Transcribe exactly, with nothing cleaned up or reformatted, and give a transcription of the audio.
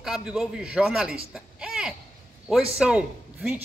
Cabo de novo e jornalista. É, hoje são vinte.